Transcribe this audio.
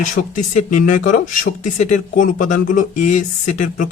শক্তি set নির্ণয় করো। শক্তি সেটের কোন উপাদানগুলো এ সেটের।